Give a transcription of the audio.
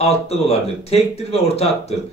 Altta da olabilir. Tektir ve ortaktır.